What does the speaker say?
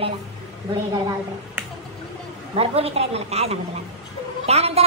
धुळे, जळगाव इकडे भरपूर मित्र आहेत मला, काय सांगू तुला. त्यानंतर.